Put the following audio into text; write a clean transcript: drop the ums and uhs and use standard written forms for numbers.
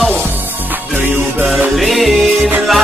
Do you believe in life?